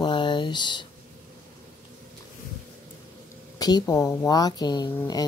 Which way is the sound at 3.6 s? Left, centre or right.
Centre.